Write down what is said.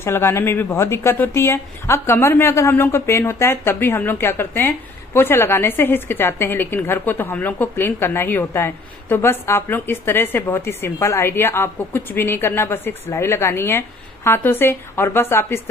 लगाने में भी बहुत दिक्कत होती है। अब कमर में अगर हम लोग को पेन होता है तब भी हम लोग क्या करते हैं, पोछा लगाने से हिचकिचाते हैं, लेकिन घर को तो हम लोग को क्लीन करना ही होता है। तो बस आप लोग इस तरह से बहुत ही सिंपल आइडिया, आपको कुछ भी नहीं करना, बस एक सिलाई लगानी है हाथों से और बस आप इस।